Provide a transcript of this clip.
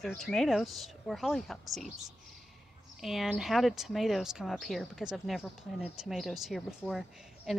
They're tomatoes or hollyhock seeds. And how did tomatoes come up here? Because I've never planted tomatoes here before. And